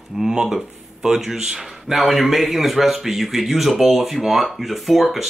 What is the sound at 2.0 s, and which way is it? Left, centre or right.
Speech, centre.